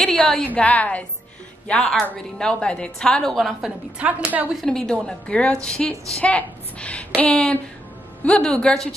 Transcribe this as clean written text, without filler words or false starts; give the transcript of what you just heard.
Video, you guys. Y'all already know by the title what I'm finna be talking about. We finna be doing a girl chit chat, and we'll do a girl chit.